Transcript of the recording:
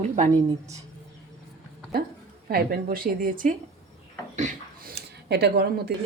বানিয়ে নিচ্ছি। Fry pan বসিয়ে দিয়েছি, এটা গরম হতে।